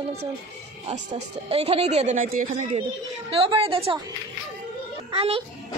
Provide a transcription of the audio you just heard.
চলো চল, আস্তে আস্তে। এইখানেই দিয়ে দে, নাই তুই এখানেই দিয়ে দে। না, ওপারে দে, চ। আমি।